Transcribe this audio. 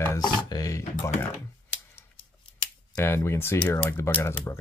As a Bugout. And we can see here, like, the Bugout has a broken